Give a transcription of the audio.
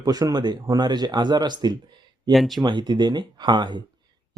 पशूंमध्ये होणारे जे आजार असतील यांची माहिती देणे हा आहे.